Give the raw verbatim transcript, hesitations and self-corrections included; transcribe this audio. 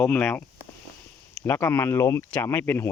ล้มแล้ว แล้วก็มันล้มจะไม่เป็นหัว